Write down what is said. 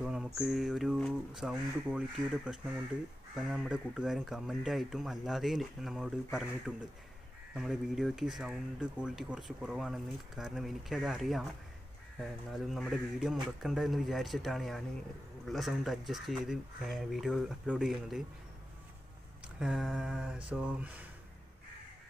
നമുക്ക് ഒരു സൗണ്ട് ക്വാളിറ്റിയുടെ പ്രശ്നം കൊണ്ട് പല നമ്മുടെ കൂട്ടുകാരും കമൻറ്റായിട്ടും അല്ലാതെ നമ്മളോട് പറഞ്ഞിട്ടുണ്ട് നമ്മുടെ വീഡിയോയ്ക്ക് സൗണ്ട് ക്വാളിറ്റി കുറച്ച് കുറവാണെന്ന്. കാരണം എനിക്കതറിയാം, എന്നാലും നമ്മുടെ വീഡിയോ മുടക്കണ്ട എന്ന് വിചാരിച്ചിട്ടാണ് ഞാൻ ഉള്ള സൗണ്ട് അഡ്ജസ്റ്റ് ചെയ്ത് വീഡിയോ അപ്ലോഡ് ചെയ്യുന്നത്. സോ.